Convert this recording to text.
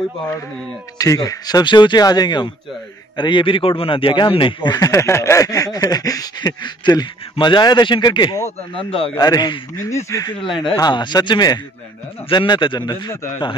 कोई पहाड़ नहीं है। ठीक है, सबसे ऊंचे आ जाएंगे हम। अरे ये भी रिकॉर्ड बना दिया क्या हमने? चलिए, मजा आया दर्शन करके? बहुत आनंद आ गया। अरे मिनी स्विट्जरलैंड है। हाँ सच में जन्नत है, जन्नत।